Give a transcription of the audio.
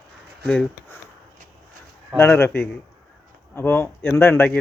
വരൂ. ഇതാണ് റഫീഖ്. അപ്പോൾ എന്താ ഉണ്ടാക്കി?